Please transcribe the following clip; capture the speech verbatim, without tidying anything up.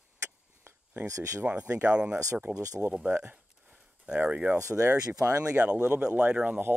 You can see she's wanting to think out on that circle just a little bit. There we go. So there she finally got a little bit lighter on the hole.